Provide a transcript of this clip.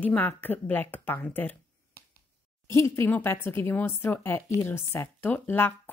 Di MAC Black Panther. Il primo pezzo che vi mostro è il rossetto, la